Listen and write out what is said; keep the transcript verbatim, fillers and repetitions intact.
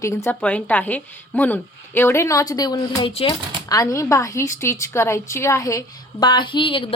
फिटिंगचा point आहे म्हणून एवढे नॉच देऊन घ्यायचे आणि बाही स्टिच करायची आहे. बाही एकदम.